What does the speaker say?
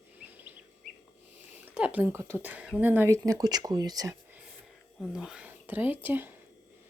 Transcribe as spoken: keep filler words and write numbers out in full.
Тепленько тут, вони навіть не кучкуються. Воно третє.